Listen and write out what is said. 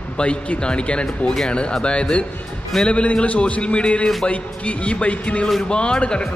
Bike കാണിക്കാനായിട്ട് പോവുകയാണ്. അതായത് നിലവിൽ നിങ്ങൾ സോഷ്യൽ മീഡിയയിൽ ഈ ബൈക്ക് നിങ്ങൾ ഒരുപാട് കണ്ടിട്ടുണ്ട്.